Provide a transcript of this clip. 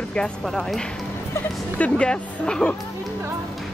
Guess, but I didn't guess, so.